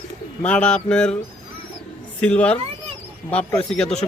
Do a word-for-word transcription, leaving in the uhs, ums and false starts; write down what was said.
মাটা আপনার সিলভার, বাপটা হচ্ছে গিয়া দর্শক।